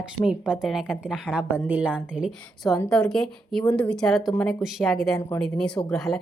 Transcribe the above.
ಲಕ್ಷ್ಮಿ 22ನೇ ಕಂತಿನ ಹಣ ಬಂದಿಲ್ಲ ಅಂಥೇಳಿ. ಸೊ ಅಂಥವ್ರಿಗೆ ಈ ಒಂದು ವಿಚಾರ ತುಂಬಾ ಖುಷಿಯಾಗಿದೆ ಅಂದ್ಕೊಂಡಿದ್ದೀನಿ. ಸೊ ಗೃಹಲಕ್ಷ್ಮಿ.